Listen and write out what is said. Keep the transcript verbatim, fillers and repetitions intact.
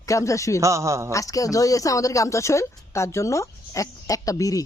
গামছা শুইল। হ্যাঁ হ্যাঁ হ্যাঁ। আজকে জয়ী এসে আমাদের গামছা শুইল, তার জন্য এক একটা বিড়ি।